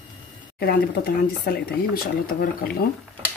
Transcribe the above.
كده عندي بطاطا عندي اتسلقت اهي ما شاء الله تبارك الله.